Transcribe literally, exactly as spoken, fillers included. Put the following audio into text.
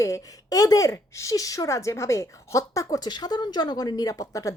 এদের শিষ্যরা যেভাবে হত্যা করছে, সাধারণ জনগণের নিরাপত্তাটা।